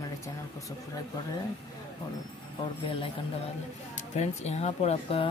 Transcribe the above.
मेरे चैनल को सब्सक्राइब कर रहे हैं और बेल आइकन दबा लें। फ्रेंड्स, यहाँ पर आपका।